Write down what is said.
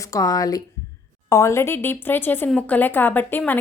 చేసుకోవాలి. Already deep fry చేసిన ముక్కలే కాబట్టి మనకి.